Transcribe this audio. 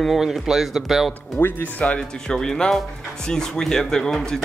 Remove and replace the belt. We decided to show you now, since we have the room to